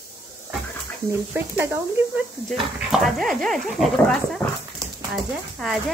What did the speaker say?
नील paint लगाऊंगी मैं तुझे। आजा आजा आजा मेरे पास आ, आजा आजा।